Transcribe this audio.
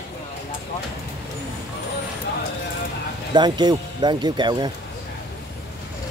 Đang kêu kèo nha.